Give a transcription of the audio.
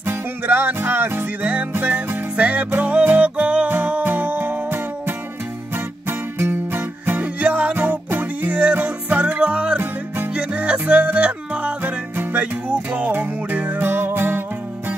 Un gran accidente se provocó. Ya no pudieron salvarle y en ese desmadre Peyuco murió.